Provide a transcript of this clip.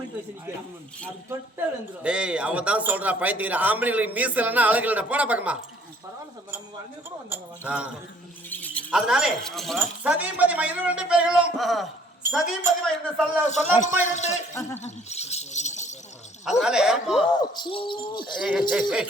வச்சு நிக்கிறான். அப்படி தொட்ட வந்துரும். டேய், அவ தான் சொல்றா பைத்தியக்கார. ஆம்பளைங்களுக்கு மீச இல்லைன்னா அழகு இல்லைடா. போடா பக்கமா. பரவாயில்ல சார், நம்ம வளர்ந்து கூட வந்துடுறோம். அதனாலே சதிபதி இரண்டு பேர்களும் சதிபதிமா இருந்து சொல்லாம இருந்து அதனால ஏய், ஏய், ஏய், ஏய்.